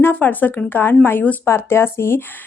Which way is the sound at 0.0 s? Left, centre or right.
Left.